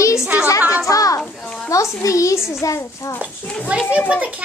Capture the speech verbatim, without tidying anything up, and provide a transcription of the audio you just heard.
Yeast is at the top. Most of the yeast is at the top. What if you put the